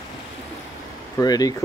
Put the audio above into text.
Pretty cool.